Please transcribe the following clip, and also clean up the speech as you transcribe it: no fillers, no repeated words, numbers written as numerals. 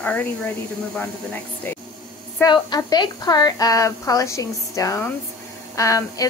Already ready to move on to the next stage. So a big part of polishing stones is